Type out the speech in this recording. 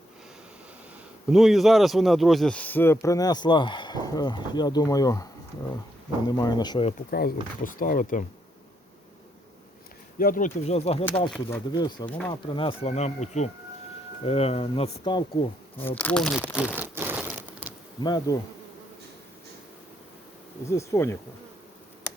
Ну і зараз вона, друзі, принесла, я думаю, ну, немає на що я поставити. Я, друзі, вже заглядав сюди, дивився, вона принесла нам оцю надставку повністю меду з соняху.